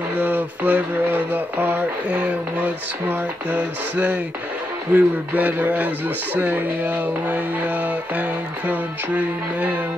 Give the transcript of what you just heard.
The flavor of the art and what's smart to say. We were better as a say, way and countryman.